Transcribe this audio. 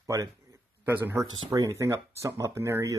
But it doesn't hurt to spray anything up, something up in there either.